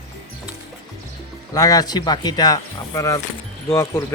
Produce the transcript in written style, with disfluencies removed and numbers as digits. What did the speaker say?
লাগাচ্ছি, বাকিটা আপনারা দোয়া করবেন।